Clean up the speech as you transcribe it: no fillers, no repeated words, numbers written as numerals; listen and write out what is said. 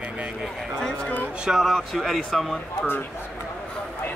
Shout out to Eddie Sumlin for.